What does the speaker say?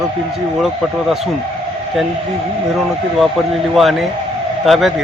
आरोपींची ओळख पटवत असून त्यांनी मिरवणुकीत वापरलेली वाहने ताब्यात.